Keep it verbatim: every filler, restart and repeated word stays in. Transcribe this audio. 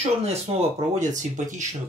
Черные снова проводят симпатичную.